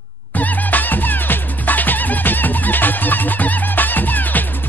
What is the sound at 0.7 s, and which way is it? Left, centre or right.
Music, left.